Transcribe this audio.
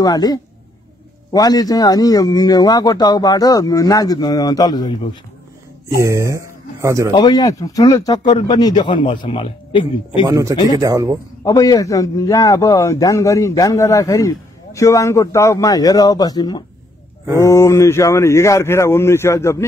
उहाँले चाहिँ अनि उहाँको टाउकोबाट नाग तल झरिपुग्छ। ए हजुर। अब यहाँ ठुलो चक्कर पनि देखाउनु भएको छ मलाई एक दिन। भन्नु त के के देखाउनु भयो? अब यहाँ अब ध्यान गर्दाखेरि शिवबानको टाउकोमा हेरेर बस्ने म। ओम नमः शिवाय भने 11 फेरा ओम नमः शिवाय जप्ने।